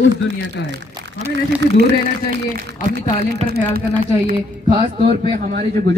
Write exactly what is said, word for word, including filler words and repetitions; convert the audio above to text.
उस दुनिया का है। हमें नशे से दूर रहना चाहिए, अपनी तालीम पर ख्याल करना चाहिए, खास तौर पे हमारे जो।